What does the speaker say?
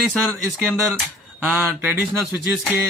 Sir इसके अंदर traditional switches के।